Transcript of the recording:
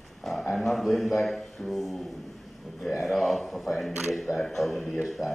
I'm not going back to the era of 500 years back, 1000 years back.